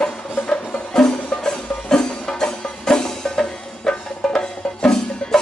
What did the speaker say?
(no speech)